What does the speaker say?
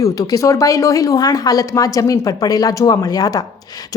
તો કિશોરભાઈ લોહી લુહાણ હાલતમાં જમીન પર પડેલા જોવા મળ્યા હતા.